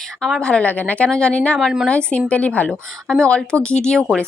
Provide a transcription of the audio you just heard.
আমার ভালো লাগে না, কেন জানি না, আমার মনে হয় সিম্পলই ভালো। আমি অল্প ঘি দিয়েও করেছি।